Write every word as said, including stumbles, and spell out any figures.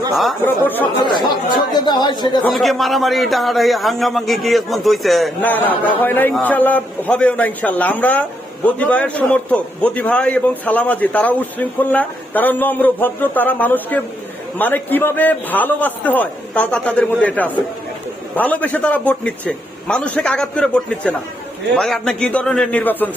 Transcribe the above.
হ্যাঁ? পুরো ভোট স্বচ্ছ চাই। কোন কি মারামারি, ডাহাডাহি, হাঙ্গামাঙ্গি কি এমন হইছে? না না, তা হয় না ইনশাল্লাহ, হবেও না ইনশাল্লাহ। আমরা বদি ভাইয়ের সমর্থক। বদি ভাই এবং সালামাজি তারা উচ্ছৃঙ্খল না, তারা নম্র ভদ্র। তারা মানুষকে মানে কিভাবে ভালোবাসতে হয় তা তা- তাদের মধ্যে এটা আছে। ভালোবেসে তারা ভোট নিচ্ছে, মানুষকে আঘাত করে ভোট নিচ্ছে না। ভাই, আপনি কি ধরনের নির্বাচন?